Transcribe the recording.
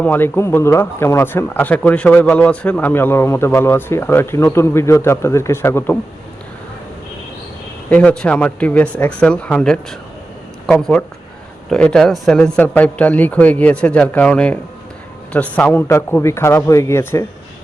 আলাইকুম বন্ধুরা, কেমন আছেন? আশা করি সবাই ভালো আছেন। আমি আল্লাহর রহমতে ভালো আছি। আরও একটি নতুন ভিডিওতে আপনাদেরকে স্বাগতম। এই হচ্ছে আমার TVS XL 100 comfort. তো এটার সাইলেন্সার পাইপটা লিক হয়ে গিয়েছে, যার কারণে এটার সাউন্ডটা খুবই খারাপ হয়ে গিয়েছে।